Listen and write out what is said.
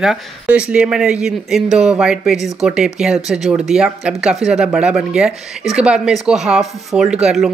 तो इसलिए मैंने इन दो वाइट पेजेस को टेप की हेल्प से जोड़ दिया। अभी काफ़ी ज़्यादा बड़ा बन गया है। इसके बाद मैं इसको हाफ फोल्ड कर लूँगा।